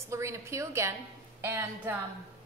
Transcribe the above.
Lorena Pugh again, and